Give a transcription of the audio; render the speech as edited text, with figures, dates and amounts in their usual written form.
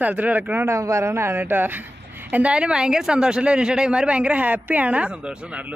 സ്ഥലത്ത് കിടക്കണോണ്ടാ പറയണാണ് കേട്ടോ. എന്തായാലും ഭയങ്കര സന്തോഷമല്ലേ ഉണ്ണീഷേട്ടാ? ഇവന്മാർ ഭയങ്കര ഹാപ്പിയാണ്. സന്തോഷം. നാട്ടിൽ.